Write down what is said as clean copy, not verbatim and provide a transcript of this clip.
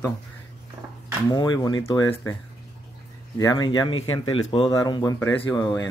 Muy bonito este. Llamen ya, mi gente, les puedo dar un buen precio.